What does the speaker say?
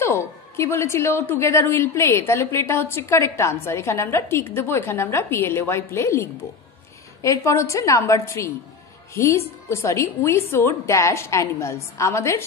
তো কি বলেছিল? Together will play. তাহলে প্লেটা হচ্ছে কারেক্ট আনসার। এখানে আমরা টিক দেবো, এখানে আমরা PLAY play লিখবো। এরপর হচ্ছে number 3, we should dash animals. আমাদের।